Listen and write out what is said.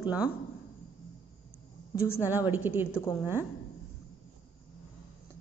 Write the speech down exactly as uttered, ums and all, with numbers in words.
Juice நல்லா வடிகட்டி எடுத்துக்கோங்க.